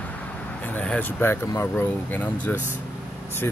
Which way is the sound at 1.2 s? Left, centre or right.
Left.